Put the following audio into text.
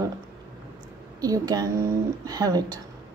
you can have it.